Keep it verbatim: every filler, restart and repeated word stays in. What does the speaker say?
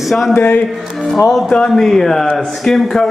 Sunday, all done the uh, skim coat.